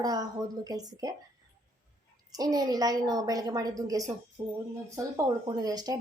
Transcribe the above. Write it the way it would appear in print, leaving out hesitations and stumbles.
ಕೂಡ ಹೋದ್ಲು ಕೆಲಸಕ್ಕೆ. ಇನ್ನೇನಿಲ್ಲ, ಇನ್ನು ಬೆಳಗ್ಗೆ ಮಾಡಿದ್ದು ನುಗ್ಗೆ ಸೊಪ್ಪು ಇನ್ನೊಂದು ಸ್ವಲ್ಪ ಉಳ್ಕೊಂಡಿದೆ ಅಷ್ಟೇ.